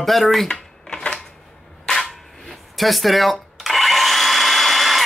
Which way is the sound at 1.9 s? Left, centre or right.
Centre.